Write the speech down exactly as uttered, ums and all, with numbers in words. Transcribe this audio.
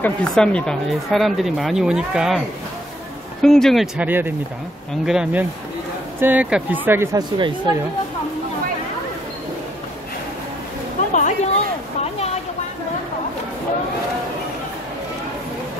약간 비쌉니다. 예, 사람들이 많이 오니까 흥정을 잘해야 됩니다. 안 그러면 조금 비싸게 살 수가 있어요. Con bỏ vô, bỏ nho vô qua bên bỏ.